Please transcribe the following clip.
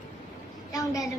Yang dari.